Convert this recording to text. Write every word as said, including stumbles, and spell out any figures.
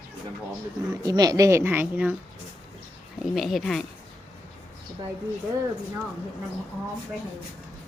น้ำหอมเลย อ่าอีแม่ได้เห็ดให้พี่น้อง ให้อีแม่เห็ดให้ สบายดีเด้อพี่น้องเห็ดน้ำหอมไปให้